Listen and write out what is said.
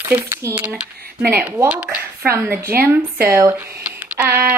15-minute walk from the gym. So